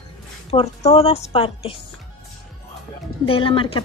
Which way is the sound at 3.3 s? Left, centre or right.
Centre.